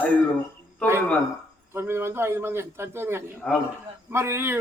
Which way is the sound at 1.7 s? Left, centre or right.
Right.